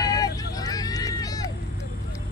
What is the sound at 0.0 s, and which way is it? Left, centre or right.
Vehicle, centre.